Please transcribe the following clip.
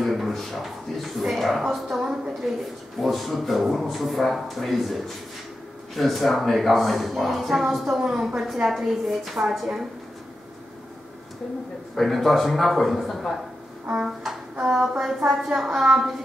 7 supra 101 pe 30. 101 supra 30. Și înseamnă egal mai departe. Și înseamnă 101 împărțit la 30 facem. Păi ne întoarcem înapoi. Nu se împarte. Păi facem, amplificăm.